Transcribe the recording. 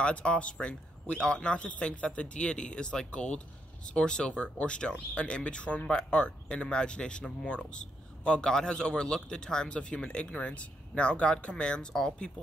God's offspring, we ought not to think that the deity is like gold or silver or stone, an image formed by art and imagination of mortals. While God has overlooked the times of human ignorance, now God commands all people.